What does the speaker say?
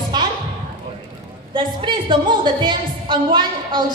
Després de molt de temps, enguany el